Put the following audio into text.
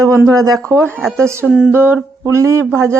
বন্ধুরা দেখো এত সুন্দর পুলি ভাজা।